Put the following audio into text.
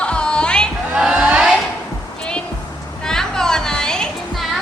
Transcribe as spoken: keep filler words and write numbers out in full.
อ๋อย เอ๋ย กินน้ำบ่อไหน กินน้